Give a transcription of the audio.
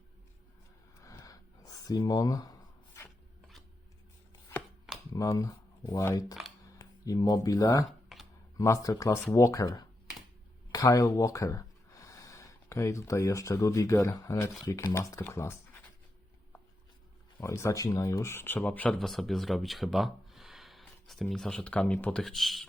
Simon, Man, White, Immobile, Masterclass Walker, Kyle Walker. Ok, tutaj jeszcze Rudiger, Electric i Masterclass. Oj, zacina już. Trzeba przerwę sobie zrobić chyba z tymi saszetkami po tych.